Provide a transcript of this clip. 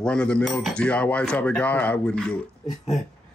Run-of-the-mill DIY type of guy, I wouldn't do it.